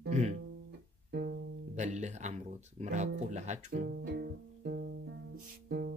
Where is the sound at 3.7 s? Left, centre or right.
Right.